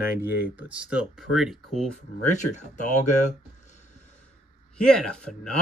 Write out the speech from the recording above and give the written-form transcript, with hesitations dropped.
98, but still pretty cool from Richard Hidalgo. He had a phenomenal.